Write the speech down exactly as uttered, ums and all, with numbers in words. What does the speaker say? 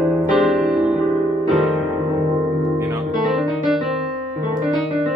You know?